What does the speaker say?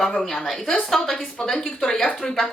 Bawełniane. I to są takie spodenki, które ja w trójpaku